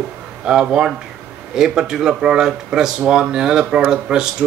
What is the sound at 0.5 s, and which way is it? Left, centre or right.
Speech, centre.